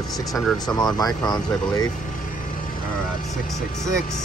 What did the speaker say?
600 some odd microns, I believe. All right, 666.